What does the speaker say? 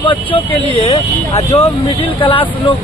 बच्चों के लिए जो मिडिल क्लास लोग।